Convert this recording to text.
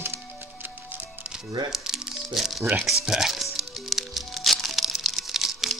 Rec Specs. Rec Specs.